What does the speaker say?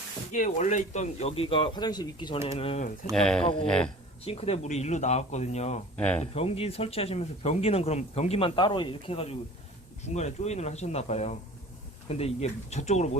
이게 원래 있던 여기가 화장실 있기 전에는 세탁하고 싱크대 물이 일로 나왔거든요. 예. 변기 설치하시면서 변기는 그럼 변기만 따로 이렇게 해가지고 중간에 조인을 하셨나 봐요. 근데 이게 저쪽으로 못.